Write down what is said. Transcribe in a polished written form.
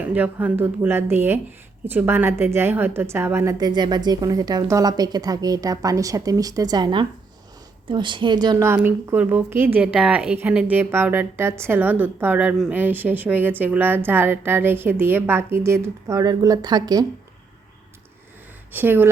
যখন দুধগুলা দিয়ে কিছু বানাতে যাই, হয়তো চা বানাতে যাই বা যে কোনো, যেটা দলা পেকে থাকে, এটা পানির সাথে মিশতে চায় না। তো সেই জন্য আমি করব কি, যেটা এখানে যে পাউডারটা ছিল, দুধ পাউডার শেষ হয়ে গেছে, এগুলা ঝাড়টা রেখে দিয়ে বাকি যে দুধ পাউডারগুলো থাকে সেগুলো।